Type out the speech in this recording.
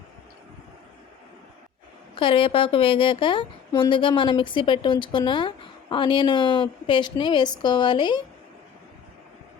కరివేపాకు వేగాక ముందుగా మనం మిక్సీ పెట్టి ఉంచుకున్న ఆనియన్ పేస్ట్ని వేసుకోవాలి.